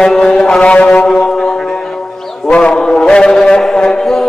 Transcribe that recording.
والأرض وهو الحكيم.